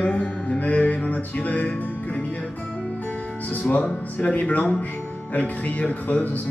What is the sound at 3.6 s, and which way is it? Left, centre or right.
Speech, left.